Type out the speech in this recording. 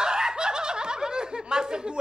Maksud gue.